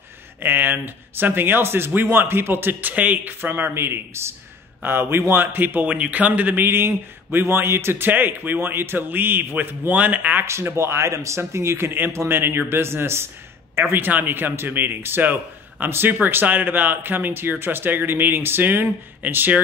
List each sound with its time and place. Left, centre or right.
0.4 s a man's voice: right
8.1 s a man's voice: right
10.4 s a man's voice: right